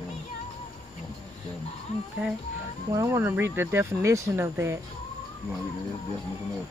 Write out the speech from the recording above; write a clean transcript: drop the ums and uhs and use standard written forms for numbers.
Okay. Well, I want to read the definition of that. You want to read the definition of it?